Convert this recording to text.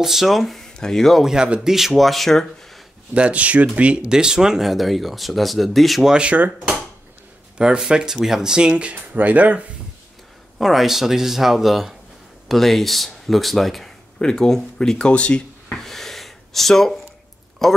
Also, there you go, we have a dishwasher. That should be this one. There you go. So that's the dishwasher. Perfect. We have the sink right there. All right, so this is how the place looks like. Really cool, really cozy. So over